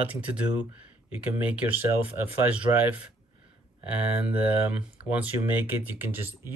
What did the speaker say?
Nothing to do, you can make yourself a flash drive, and once you make it, you can just